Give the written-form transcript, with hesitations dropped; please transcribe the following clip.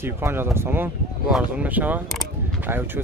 35 000 сомон бо арзон мешавад. Аю.